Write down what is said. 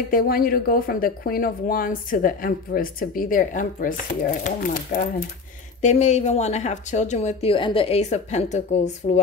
They want you to go from the Queen of Wands to the Empress, to be their Empress here. Oh my God. They may even want to have children with you. And the Ace of Pentacles flew.